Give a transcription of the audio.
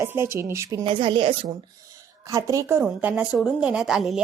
असल्याचे निष्पन्न झाले असून खात्री करून त्यांना सोडून देण्यात आलेले.